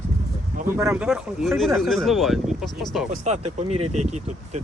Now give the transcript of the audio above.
Ми беремо доверху, хай буде, хай Не, не, не буде. зливай, постав. Поставте, поміряйте, які тут.